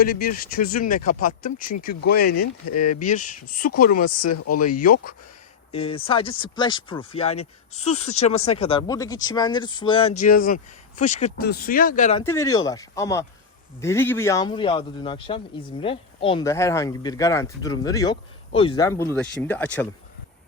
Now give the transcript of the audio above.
Böyle bir çözümle kapattım. Çünkü Goe'nin bir su koruması olayı yok. Sadece splash proof, yani su sıçramasına kadar buradaki çimenleri sulayan cihazın fışkırttığı suya garanti veriyorlar. Ama deli gibi yağmur yağdı dün akşam İzmir'e. Onda herhangi bir garanti durumları yok. O yüzden bunu da şimdi açalım.